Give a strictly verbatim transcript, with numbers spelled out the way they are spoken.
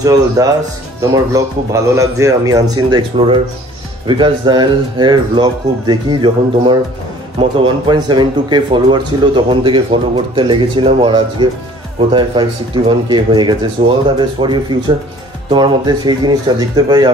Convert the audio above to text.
চল দাস, তোমার ব্লগ খুব ভালো লাগছে। আমি unseen the explorer বিকাশ দয়াল এর ব্লগ খুব দেখি। যখন তোমার মতো one point seven two K follower ছিল, তখন থেকে ফলো করতে লেগেছিলাম, আর আজকে কোথায় five sixty one কে হয়ে গেছে। So all the best for your future. তোমার মধ্যে সেই জিনিসটা দেখতে পাই।